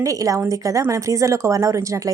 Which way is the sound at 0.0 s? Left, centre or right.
Right.